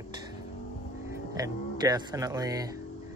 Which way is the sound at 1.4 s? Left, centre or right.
Centre.